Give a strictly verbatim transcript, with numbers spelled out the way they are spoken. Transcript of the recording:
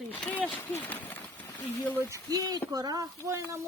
І шишки, і гілочки, і кора хвойна.